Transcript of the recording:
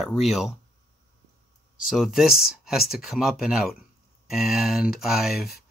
Reel. So this has to come up and out, and I've